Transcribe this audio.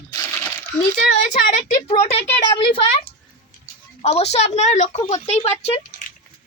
নিচে রয়েছে আরেকটি প্রোটেকের অ্যাম্পলিফায়ার, অবশ্যই আপনারা লক্ষ্য করতেই পারছেন।